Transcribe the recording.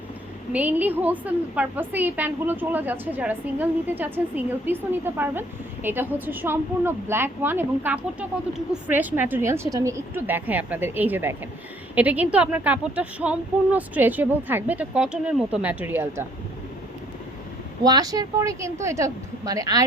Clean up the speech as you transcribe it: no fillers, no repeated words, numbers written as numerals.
Mainly wholesale পারপাসে এই প্যান্টগুলো চলে যাচ্ছে। যারা সিঙ্গেল নিতে চাচ্ছেন সিঙ্গেল পিসও নিতে পারবেন। এটা হচ্ছে সম্পূর্ণ ব্ল্যাক ওয়ান এবং কাপড়টা কতটুকু ফ্রেশ ম্যাটেরিয়াল সেটা আমি একটু দেখাই আপনাদের। এই যে দেখেন, এটা কিন্তু আপনার কাপড়টা সম্পূর্ণ স্ট্রেচেবল থাকবে, এটা কটনের মতো ম্যাটেরিয়ালটা। ওয়াশের পরে কিন্তু এটা মানে।